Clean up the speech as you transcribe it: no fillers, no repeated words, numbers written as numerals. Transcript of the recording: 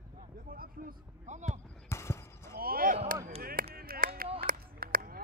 Wir wollen Abschluss. Komm noch.